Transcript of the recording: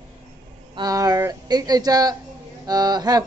আর এটা হ্যাঁ।